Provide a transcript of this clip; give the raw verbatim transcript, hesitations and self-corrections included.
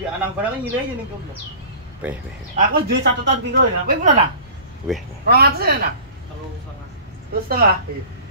Anang barang nyilih ning kono. Weh, weh. Aku duwe catatan piro ya? Kowe piro, Nang? Weh. rong atus ya, Nang? Telu setengah. Terus setengah. Iya.